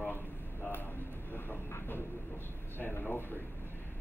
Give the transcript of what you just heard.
From San Onofre.